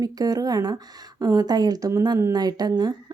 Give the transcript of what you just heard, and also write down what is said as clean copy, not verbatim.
മിക്കവാറും കാണാം തയ്യൽ തുമ്പ് നന്നായിട്ടങ്ങ്.